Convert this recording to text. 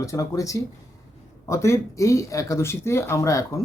আলোচনা করেছি। অতএব এই একাদশীতে আমরা এখন।